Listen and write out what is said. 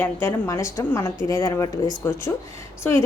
ఎంతైనా మన ఇష్టం, మనం తినేదాన్ని బట్టి వేసుకోవచ్చు. సో ఇది.